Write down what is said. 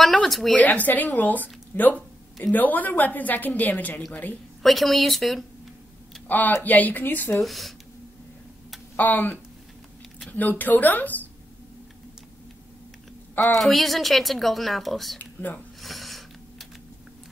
I know what's weird. Wait, I'm setting rules. Nope. No other weapons that can damage anybody. Wait, can we use food? Yeah, you can use food. No totems. Can we use enchanted golden apples? No.